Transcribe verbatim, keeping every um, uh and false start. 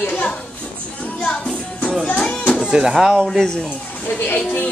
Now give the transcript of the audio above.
Is it how old is it? It'll be eighteen.